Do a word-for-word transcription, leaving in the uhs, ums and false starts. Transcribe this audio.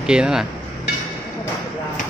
Kia nữa nè.